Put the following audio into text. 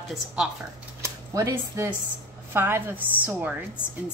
This offer? What is this Five of Swords in